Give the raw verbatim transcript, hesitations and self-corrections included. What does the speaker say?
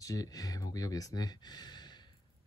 日、えー、木曜日ですね。